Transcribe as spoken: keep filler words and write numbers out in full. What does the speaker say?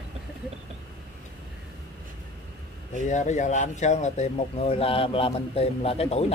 Thì à, bây giờ là anh Sơn là tìm một người là là mình tìm là cái tuổi.